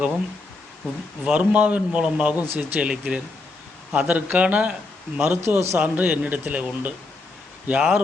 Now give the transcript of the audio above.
வர்மாவின் மூலமாகவும் சிகிச்சை அளிக்கிறேன். அதற்கான மருத்துவ சான்று என்னிடத்தில் உண்டு. யார்.